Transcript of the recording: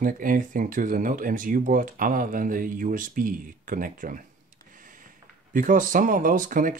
Connect anything to the NodeMCU board other than the USB connector, because some of those